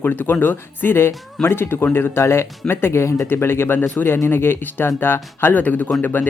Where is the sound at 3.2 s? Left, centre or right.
Left.